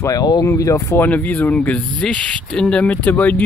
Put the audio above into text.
Zwei Augen wieder vorne wie so ein Gesicht in der Mitte bei dir.